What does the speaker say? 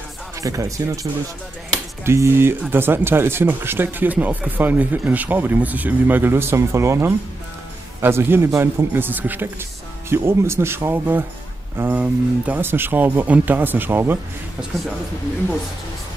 Stecker ist hier natürlich. Das Seitenteil ist hier noch gesteckt. Hier ist mir aufgefallen, hier fehlt mir eine Schraube. Die muss ich irgendwie mal gelöst haben und verloren haben. Also hier in den beiden Punkten ist es gesteckt. Hier oben ist eine Schraube, da ist eine Schraube und da ist eine Schraube. Das könnt ihr alles mit dem Inbus.